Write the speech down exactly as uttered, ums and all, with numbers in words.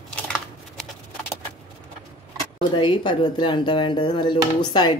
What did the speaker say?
ഈ പരുവത്തിലാണ് കേട്ടോ വേണ്ടത്, നല്ല ലൂസായിട്ട്.